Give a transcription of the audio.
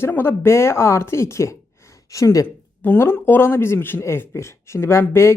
O da B artı 2. Şimdi bunların oranı bizim için F1. Şimdi ben B